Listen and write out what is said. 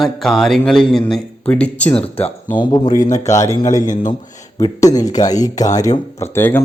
കാര്യങ്ങളിൽ നിന്ന് പിടിച്ചു നിർത്തുക, നോമ്പ് മുറിയുന്ന കാര്യങ്ങളിൽ നിന്നും വിട്ടു നിൽക്കുക. ഈ കാര്യം പ്രത്യേകം.